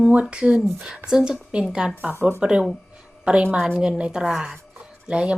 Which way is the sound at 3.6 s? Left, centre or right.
Centre.